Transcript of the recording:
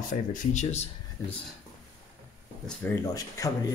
Favorite features is this very large cupboard.